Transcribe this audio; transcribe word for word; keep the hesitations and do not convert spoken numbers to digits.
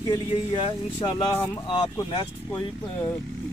के लिए ही है। इंशाल्लाह हम आपको नेक्स्ट कोई।